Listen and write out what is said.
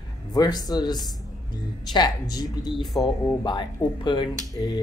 Versus the ChatGPT 4o by OpenAI.